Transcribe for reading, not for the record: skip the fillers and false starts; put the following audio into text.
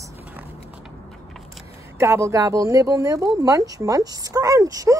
Gobble, gobble, nibble, nibble, munch, munch, scrunch.